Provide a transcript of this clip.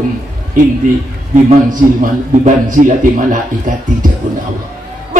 Indi bimanzilati malaikati, dhâbuna Allah.